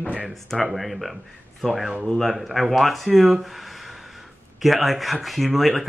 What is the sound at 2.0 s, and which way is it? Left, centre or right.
Speech, centre.